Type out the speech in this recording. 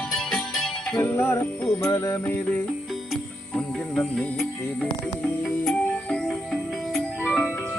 വെള്ളാരപ്പൂ മലമേലെ മുൻകിണ്ണം നീട്ടി നീട്ടി.